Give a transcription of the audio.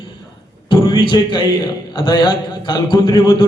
पूर्वीचे काही आता या कालकुंद्रीमधून.